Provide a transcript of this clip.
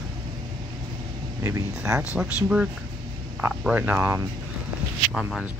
Maybe that's Luxembourg? Right now, my mind is